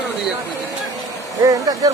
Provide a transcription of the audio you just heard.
ఏ ఇంకా.